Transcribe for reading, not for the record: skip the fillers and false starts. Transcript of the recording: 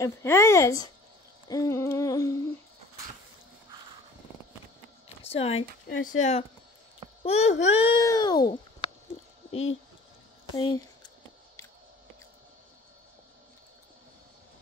Apprentice. Sorry. So, woohoo! We.